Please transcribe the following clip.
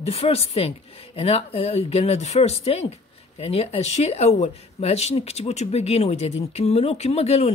The first thing، هنا قلنا the first thing يعني الشيء الأول، ما هادشي نكتبو to begin with، غادي نكملو كما قالوا.